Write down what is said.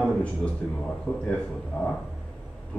Namerno ću da ostavim ovako, f od a.